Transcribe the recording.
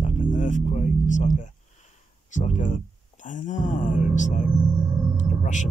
Like an earthquake. It's like a, I don't know, it's like a rush of